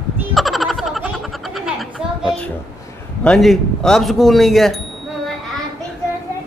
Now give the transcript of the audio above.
मम्मा सो गई, फिर मैं भी सो गई। अच्छा, हाँ जी, आप स्कूल नहीं गए? मम्मा आप भी।